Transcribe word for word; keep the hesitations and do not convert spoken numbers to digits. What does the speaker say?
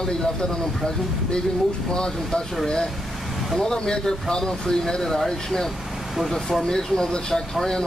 Lifted and imprisoned, leaving most plans in disarray. Another major problem for the United Irishmen was the formation of the sectarian.